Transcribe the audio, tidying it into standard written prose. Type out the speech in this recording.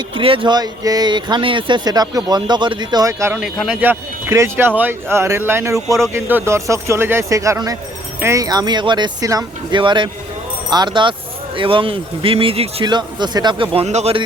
Craze হয় যে এখানে এসে সেট আপকে বন্ধ করে দিতে হয়, কারণ এখানে যা ক্রেজটা হয় রেল লাইনের উপরও কিন্তু দর্শক চলে যায়। সে কারণে এই আমি একবার এসেছিলাম যেবারে আরদাস এবং বি মিউজিক ছিল, তো সেট আপকে বন্ধ করে।